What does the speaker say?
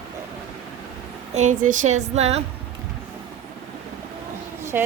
এই যে সেজনা।